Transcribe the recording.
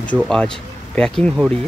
जो आज पैकिंग हो रही है।